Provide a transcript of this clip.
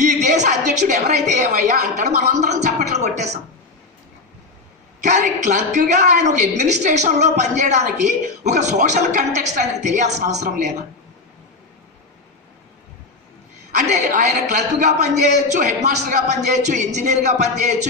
ఈ దేశ అధ్యక్షుడు ఎవరైతే ఏమయ్యా అంటాడు. మనందరం చప్పట్లు కొట్టేశాం. కానీ క్లర్క్గా ఆయన ఒక అడ్మినిస్ట్రేషన్లో పనిచేయడానికి ఒక సోషల్ కంటెక్స్ట్ ఆయనకు తెలియాల్సిన అవసరం లేదా? అంటే ఆయన క్లర్క్గా పనిచేయచ్చు, హెడ్ మాస్టర్గా పనిచేయచ్చు, ఇంజనీర్గా పనిచేయచ్చు.